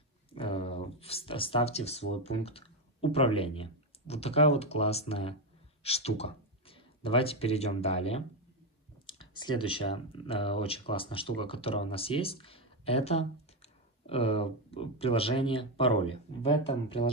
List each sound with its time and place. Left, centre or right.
0.3 s speech: centre